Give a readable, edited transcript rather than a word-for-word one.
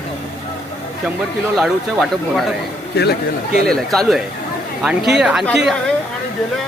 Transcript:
100 kilo लाडूचं वाटप होणार आहे. केलं केलं. केलेलं आहे, चालू आहे. आणखी आणखी. आणि गेल्या.